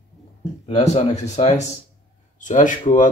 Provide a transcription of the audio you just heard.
Lesson exercise, su-aasha koowaad.